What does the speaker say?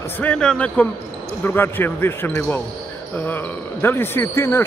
Sve je na nekom drugačijem, višem nivou. Da li si ti nešto